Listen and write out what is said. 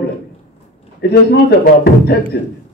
It is not about protecting.